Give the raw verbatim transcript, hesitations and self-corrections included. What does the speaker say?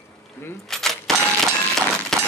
Hmm?